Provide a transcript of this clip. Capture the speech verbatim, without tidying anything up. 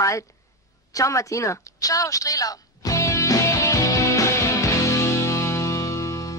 Bald. Ciao, Martina. Ciao, Strehlau.